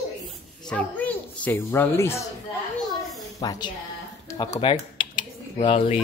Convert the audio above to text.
Say release. Watch. Huckleberry. Release.